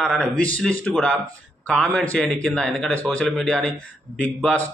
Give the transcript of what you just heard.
అనే wish list కూడా comment చేయండి కింద. ఎందుకంటే సోషల్ మీడియాని బిగ్ బాస్.